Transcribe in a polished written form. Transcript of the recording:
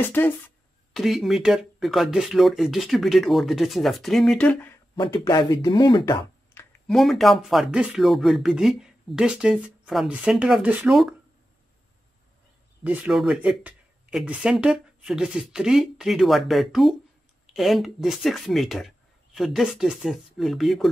Distance 3 meter, because this load is distributed over the distance of 3 meter, multiply with the moment arm. Moment arm for this load will be the distance from the center of this load. This load will act at the center, so this is 3, 3 divided by 2, and the 6 meter. So this distance will be equal